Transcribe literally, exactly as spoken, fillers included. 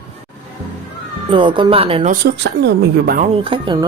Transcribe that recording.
Rồi con bạn này nó xước sẵn rồi, mình phải báo với khách là nó.